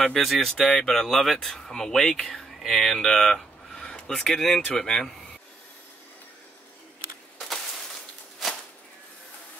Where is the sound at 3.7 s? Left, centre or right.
Left.